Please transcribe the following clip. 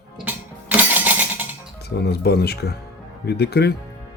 Це у нас баночка від ікри.